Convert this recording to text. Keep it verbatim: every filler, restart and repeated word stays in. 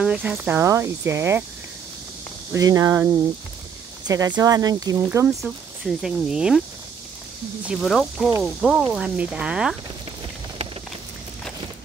을 사서 이제 우리는 제가 좋아하는 김금숙 선생님 집으로 고고합니다.